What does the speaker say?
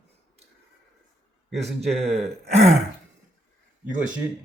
그래서 이제 이것이